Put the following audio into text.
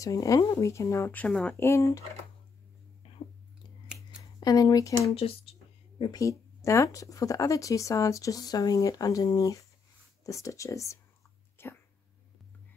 Sewn in, we can now trim our end, and then we can just repeat that for the other two sides, just sewing it underneath the stitches. Okay.